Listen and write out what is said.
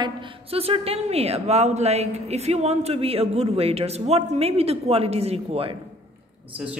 So, sir, tell me about, like, if you want to be a good waiter, so what may be the qualities required? So.